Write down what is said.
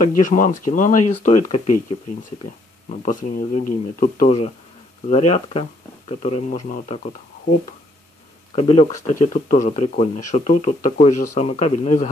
Так дешманский, но она и стоит копейки, в принципе, ну, по сравнению с другими. Тут тоже зарядка, которой можно вот так вот, хоп. Кабелек, кстати, тут тоже прикольный, что тут такой же самый кабель, но из